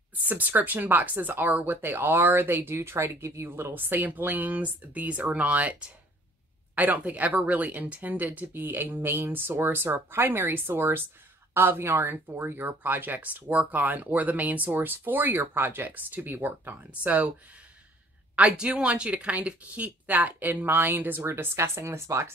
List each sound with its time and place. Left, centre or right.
0.3 s speech: right
16.9 s speech: right
18.3 s speech: centre; by 21.3 s right
21.3 s speech: right